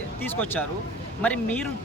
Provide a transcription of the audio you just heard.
తీసుకొచ్చారు. మరి మీరు